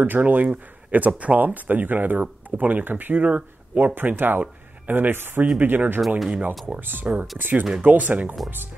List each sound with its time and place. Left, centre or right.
0.0 s speech: right
5.9 s speech: centre
6.7 s speech: right